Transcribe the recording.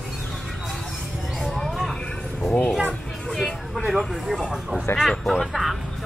โอ้ มีแซกโซโฟน